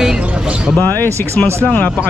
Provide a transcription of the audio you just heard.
Babae, 6 months lang, napaka